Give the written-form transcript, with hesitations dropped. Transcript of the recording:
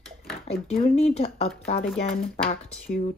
I do need to up that again back to